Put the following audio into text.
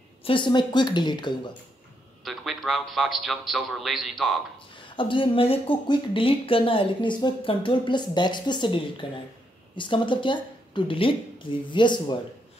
फिर से मैं क्विक डिलीट करूँगा। The quick brown fox jumps over lazy dog. अब जो मेरे को क्विक डिलीट करना है, लेकिन इस पर control plus backspace से डिलीट करना है। इसका मतलब क्या है? To delete previous word.